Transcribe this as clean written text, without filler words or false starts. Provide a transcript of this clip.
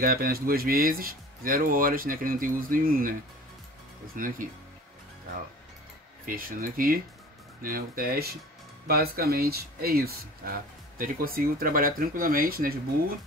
Apenas duas vezes, 0 horas, né? Que ele não tem uso nenhum, né? Fazendo aqui, tá, ó. Fechando aqui, né? O teste. Basicamente é isso, tá? Então ele conseguiu trabalhar tranquilamente, né? De boa.